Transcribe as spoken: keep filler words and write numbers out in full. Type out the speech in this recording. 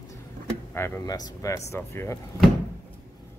I haven't messed with that stuff yet.